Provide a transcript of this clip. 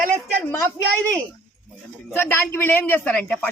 Real estate mafia ఇది. So దానికి వీళ్ళు ఏం చేస్తారంటే.